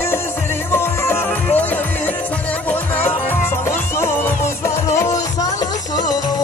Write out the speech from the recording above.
Güzelim oyna, oyna bir tanem oyna. Salınsın omuzları, salınsın.